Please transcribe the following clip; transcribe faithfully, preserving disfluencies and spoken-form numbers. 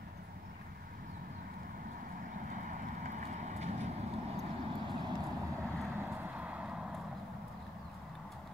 (no speech)